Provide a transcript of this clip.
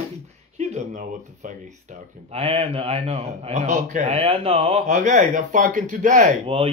He don't know what the fuck he's talking about. I know. I know. Okay. I know. Okay, the fucking today. Well,